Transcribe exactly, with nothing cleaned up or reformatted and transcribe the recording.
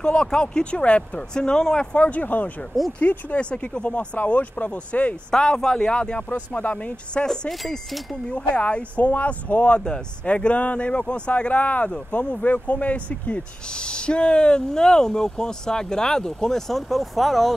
Colocar o kit Raptor, senão não é Ford Ranger. Um kit desse aqui que eu vou mostrar hoje pra vocês está avaliado em aproximadamente sessenta e cinco mil reais com as rodas. É grana, hein, meu consagrado? Vamos ver como é esse kit. Xê, não, meu consagrado. Começando pelo farol.